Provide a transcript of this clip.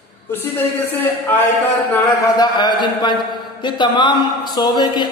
उसी तरीके से आयकर, नाणा खाता, आयोजन पंच, ये तमाम शोबे के।